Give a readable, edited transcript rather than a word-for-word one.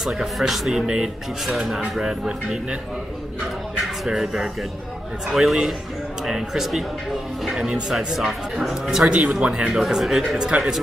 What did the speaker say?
It's like a freshly made pizza naan bread with meat in it. Yeah, it's very, very good. It's oily and crispy, and the inside's soft. It's hard to eat with one hand though, because it's